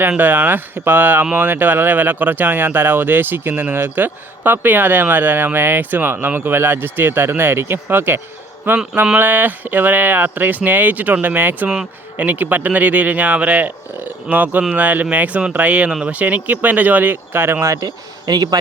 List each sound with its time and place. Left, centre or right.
0.2 s speech: right
17.7 s speech: right